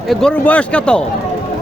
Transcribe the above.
এই গরুর বয়স কত?